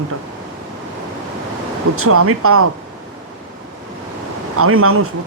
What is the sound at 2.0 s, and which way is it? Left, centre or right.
Speech, right.